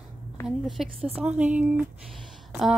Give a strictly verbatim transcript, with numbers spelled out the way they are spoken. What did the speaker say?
I need to fix this awning. Um,